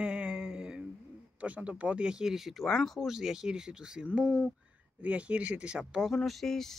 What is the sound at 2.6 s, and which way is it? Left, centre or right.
Speech, centre.